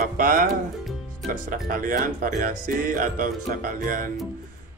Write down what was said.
Apa, terserah kalian variasi, atau bisa kalian.